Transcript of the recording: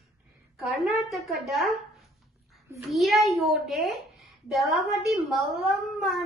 ಕರ್ನಾಟಕದ ವೀರಯೋಧೆ ಬೆಳವಡಿ ಮಲ್ಲಮ್ಮ.